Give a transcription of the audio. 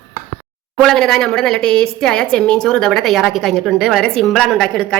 അപ്പോൾ അങ്ങനെ നമ്മുടെ നല്ല ടേസ്റ്റായ ചെമ്മീൻ ചോറ് ഇതവിടെ തയ്യാറാക്കി കഴിഞ്ഞിട്ടുണ്ട്. വളരെ സിമ്പിളാണ് ഉണ്ടാക്കിയെടുക്കാൻ.